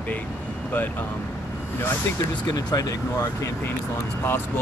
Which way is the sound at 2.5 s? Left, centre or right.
Left.